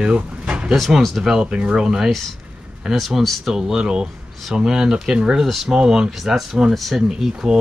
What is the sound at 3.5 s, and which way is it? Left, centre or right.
Speech, centre.